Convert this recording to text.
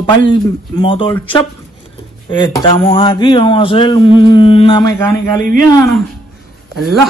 Motor Shop. Estamos aquí, vamos a hacer una mecánica liviana, ¿verdad?